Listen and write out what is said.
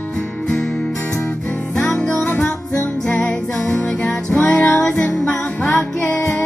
'Cause I'm gonna pop some tags, only got $20 in my pocket.